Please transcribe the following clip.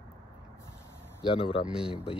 Y'all know what I mean, but.